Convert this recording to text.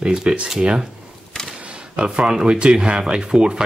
These bits here. At the front we do have a forward